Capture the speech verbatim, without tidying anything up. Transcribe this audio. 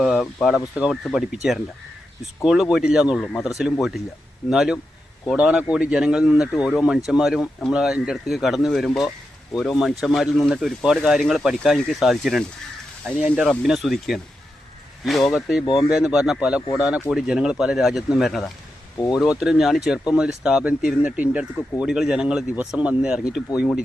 പാഠപുസ്തകം എടുത്ത് പഠിപ്പിച്ചു തരണ്ട. സ്കൂളിൽ പോയിട്ടില്ല എന്നുള്ളൂ, മദ്രസയിലും പോയിട്ടില്ല. എന്നാലും കോടാനക്കോടി ജനങ്ങളിൽ നിന്നിട്ട് ഓരോ മനുഷ്യന്മാരും നമ്മൾ എന്റെ അടുത്തേക്ക് കടന്നു വരുമ്പോൾ ഓരോ മനുഷ്യന്മാരിൽ നിന്നിട്ട് ഒരുപാട് കാര്യങ്ങൾ പഠിക്കാൻ എനിക്ക് സാധിച്ചിട്ടുണ്ട്. അതിന് എന്റെ റബ്ബിനെ സ്തുതിക്കുകയാണ്. ഈ ലോകത്ത് ഈ ബോംബെ എന്ന് പറഞ്ഞ പല കോടാനക്കോടി ജനങ്ങൾ പല രാജ്യത്തു നിന്നും വരുന്നതാണ്. അപ്പോൾ ഓരോരുത്തരും ഞാൻ ചെറുപ്പം മുതൽ സ്ഥാപനത്തിൽ ഇരുന്നിട്ട് എന്റെ അടുത്തേക്ക് കോടികൾ ജനങ്ങൾ ദിവസം വന്ന് ഇറങ്ങിയിട്ട് പോയിക്കൊണ്ടിരിക്കും.